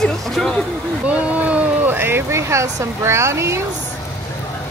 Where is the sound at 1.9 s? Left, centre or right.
Right.